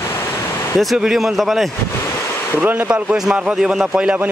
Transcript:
यसको भिडियो मैले तपाईँलाई रुरल नेपाल क्वेस्ट मार्फत योभन्दा पहिला पनि।